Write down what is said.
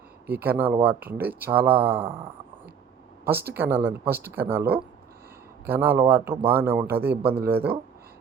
ఈ canal water అండి. చాలా ఫస్ట్ కెనాల్ అండి, first canal. Canal water బాగానే ఉంటుంది, ఇబ్బంది లేదు.